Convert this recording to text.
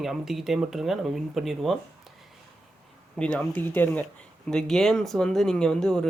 நீங்கள் அமுத்திக்கிட்டே மட்டும் இருங்க, நம்ம வின் பண்ணிடுவோம். இப்படி அமுத்திக்கிட்டே இருங்க. இந்த கேம்ஸ் வந்து நீங்கள் வந்து ஒரு